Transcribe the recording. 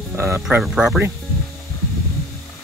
Private property.